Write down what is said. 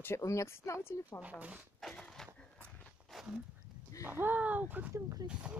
У меня, кстати, новый телефон, да. Вау, как там красиво.